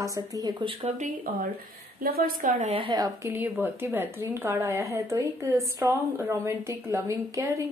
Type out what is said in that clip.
आ सकती है खुशखबरी। और लवर्स कार्ड आया है आपके लिए, बहुत ही बेहतरीन कार्ड आया है। तो एक strong romantic loving caring.